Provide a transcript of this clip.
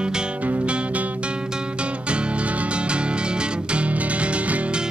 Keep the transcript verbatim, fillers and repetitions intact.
(no speech)